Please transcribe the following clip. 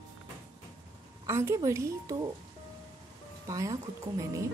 आगे बढ़ी तो पाया खुद को मैंने।